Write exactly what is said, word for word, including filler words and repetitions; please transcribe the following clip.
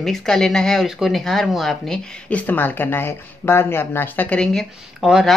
Mix कर लेना है और इसको निहार मुँह आपने इस्तेमाल करना है। बाद में आप नाश्ता करेंगे और।